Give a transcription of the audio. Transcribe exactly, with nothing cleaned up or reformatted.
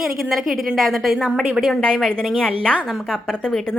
എനിക്ക് ഇന്നലെ കിട്ടിയിട്ടുണ്ടായിരുന്നു കേട്ടോ. ഇത് നമ്മുടെ ഇവിടെ ഉണ്ടായ വഴുതനങ്ങ അല്ല, നമുക്ക് അപ്പുറത്തെ വീട്ടിൽ നിന്ന്.